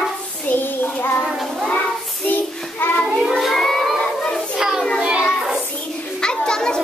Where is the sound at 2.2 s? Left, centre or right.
Left.